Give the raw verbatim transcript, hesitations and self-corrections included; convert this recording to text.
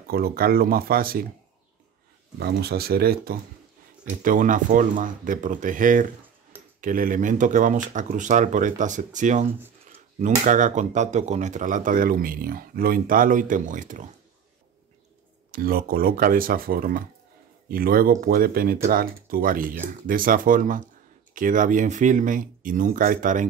Colocarlo más fácil, vamos a hacer esto. Esto es una forma de proteger que el elemento que vamos a cruzar por esta sección nunca haga contacto con nuestra lata de aluminio. Lo instalo y te muestro. Lo coloca de esa forma y luego puede penetrar tu varilla. De esa forma queda bien firme y nunca estará en